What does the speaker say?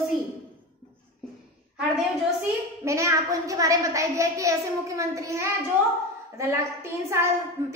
हरदेव जोशी, मैंने आपको इनके बारे में बताई दिया कि ऐसे मुख्यमंत्री हैं जो 3 साल